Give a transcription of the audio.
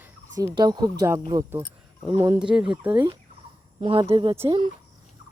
শিবটাও খুব জাগ্রত। ওই মন্দিরের ভেতরেই মহাদেব আছেন।